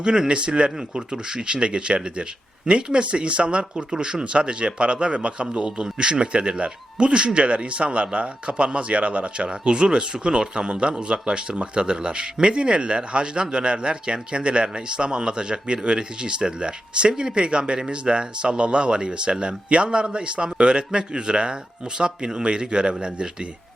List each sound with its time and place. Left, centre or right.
0.0 s speech: right
3.9 s speech: right
4.2 s speech: right
9.5 s speech: right